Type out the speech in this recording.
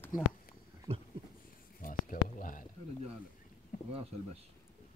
نعم. ماسكه والله على. يا رجال واصل بس.